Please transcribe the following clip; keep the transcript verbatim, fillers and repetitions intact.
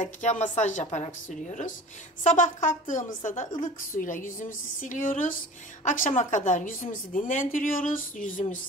Dakika masaj yaparak sürüyoruz. Sabah kalktığımızda da ılık suyla yüzümüzü siliyoruz. Akşama kadar yüzümüzü dinlendiriyoruz. Yüzümüz